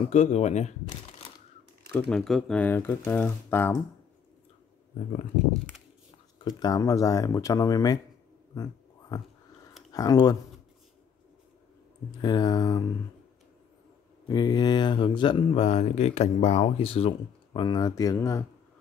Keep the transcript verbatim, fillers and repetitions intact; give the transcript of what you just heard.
Cước các bạn nhé. Cước này, cước này cước tám. Đây các bạn. Cước tám và dài một trăm năm mươi mét. Hãng luôn. Đây là cái hướng dẫn và những cái cảnh báo khi sử dụng bằng tiếng.